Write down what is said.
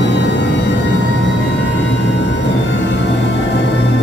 (no speech)